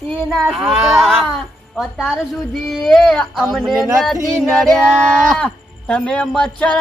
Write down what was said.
તેના છોકરા અત્યાર સુધી અમને નથી નડ્યા. તમે મચ્છર.